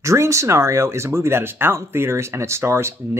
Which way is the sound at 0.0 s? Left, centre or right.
Right.